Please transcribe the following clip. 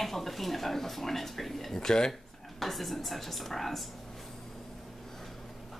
Sampled the peanut butter before and it's pretty good. Okay. So this isn't such a surprise.